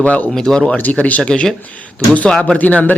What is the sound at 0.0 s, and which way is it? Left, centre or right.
Speech, left.